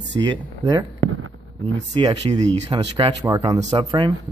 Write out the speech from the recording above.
See it there? And you can see actually the kind of scratch mark on the subframe.